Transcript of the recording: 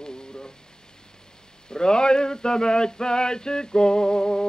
Ráültem egy fejcsikóra.